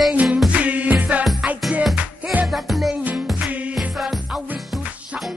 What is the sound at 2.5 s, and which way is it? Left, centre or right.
Music, centre.